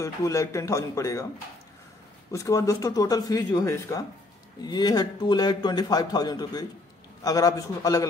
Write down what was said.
2,10,000 पड़ेगा। उसके बाद दोस्तों टोटल फीस जो है इसका ये है 2,25,000 रुपीज़, अगर आप इसको अलग।